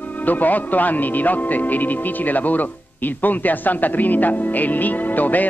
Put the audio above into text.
Dopo 8 anni di lotte e di difficile lavoro, il ponte a Santa Trinita è lì dov'era.